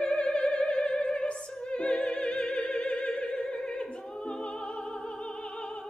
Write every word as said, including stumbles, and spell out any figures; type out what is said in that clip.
(no speech)